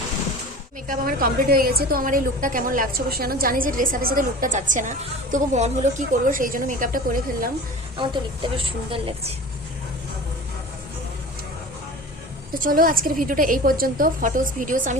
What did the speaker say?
Makeup আমার complete হয়ে গেছে। তো আমার এই লুকটা কেমন লাগছে অবশ্যই জানো। জানি যে ড্রেস আপের সাথে লুকটা যাচ্ছে না, তবু মন হলো কি করবো, সেই জন্য মেকআপটা করে ফেললাম। আমার তো লুকটা বেশ সুন্দর লাগছে। তো চলো আজকের ভিডিওটা এই পর্যন্ত। ফটোস ভিডিওস আমি।